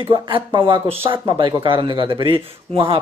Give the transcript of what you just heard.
को आत्मा उहाँको साथमा भएको कारणले गर्दाखेरि उहाँ।